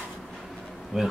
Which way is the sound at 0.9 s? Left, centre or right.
Centre.